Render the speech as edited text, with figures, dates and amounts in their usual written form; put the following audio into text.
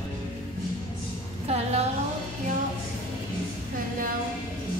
Galau yo galau.